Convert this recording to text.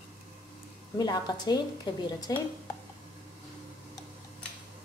ملعقتين كبيرتين.